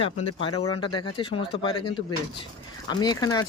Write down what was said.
আপনাদের পায়রা ওড়ানটা দেখাচ্ছে, সমস্ত পায়রা কিন্তু বেরোচ্ছে। আমি এখানে আছি।